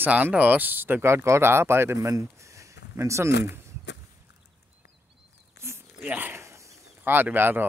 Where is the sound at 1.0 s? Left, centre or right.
Right.